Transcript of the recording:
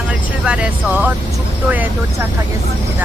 출발해서 죽도에 도착하겠습니다.